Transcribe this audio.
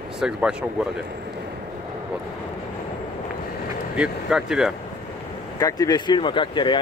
«Секс в большом городе». Вот. Вик, как тебе? Как тебе фильмы, как тебе реально?